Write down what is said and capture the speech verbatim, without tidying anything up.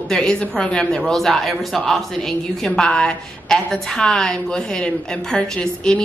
There is a program that rolls out ever so often, and you can buy at the time, go ahead and, and purchase any.